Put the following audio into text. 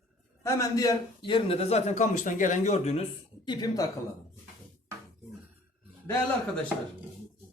Hemen diğer yerinde de zaten kamıştan gelen gördüğünüz ipim takılı. Değerli arkadaşlar.